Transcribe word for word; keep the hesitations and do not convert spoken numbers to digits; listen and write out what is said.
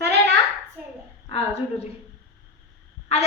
సరేనా? చూడు. అది.